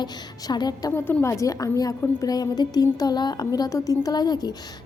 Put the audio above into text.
8:30 মতন বাজে। আমি এখন প্রায় আমাদের তিনতলা, আমরা তো তিনতলায় থাকি।